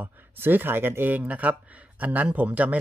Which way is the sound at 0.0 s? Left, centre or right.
Right.